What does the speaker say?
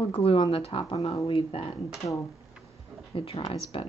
Glue on the top. I'm going to leave that until it dries better.